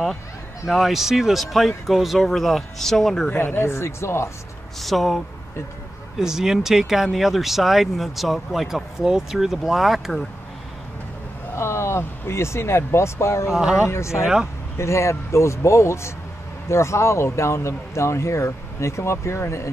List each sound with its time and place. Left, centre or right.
0.7 s speech: centre
3.3 s speech: left
3.6 s speech: left
4.7 s speech: centre
6.1 s speech: centre
11.5 s speech: left
13.5 s speech: centre
13.8 s speech: left
14.2 s speech: centre
14.8 s speech: left